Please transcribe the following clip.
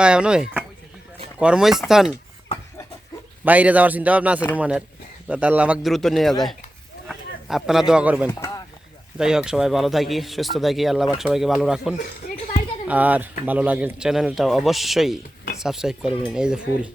নয় কর্মস্থান বাইরে যাওয়ার চিন্তা ভাবনা আছে নোমানের, যাতে আল্লাহ পাক দ্রুত নিয়ে যায়। আপনারা দোয়া করবেন। যাই হোক, সবাই ভালো থাকি, সুস্থ থাকি, আল্লাহ পাক সবাইকে ভালো রাখুন। আর ভালো লাগে চ্যানেলটা অবশ্যই সাবস্ক্রাইব করবেন। এই যে ফুল।